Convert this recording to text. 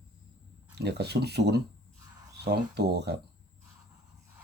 เดี๋ยวก็00สองตัวครับ